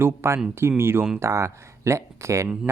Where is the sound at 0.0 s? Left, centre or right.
Right.